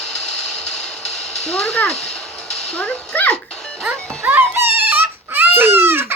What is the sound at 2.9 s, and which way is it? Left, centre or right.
Dog, centre.